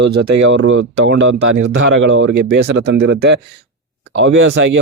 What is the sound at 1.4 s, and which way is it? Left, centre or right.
Speech, right.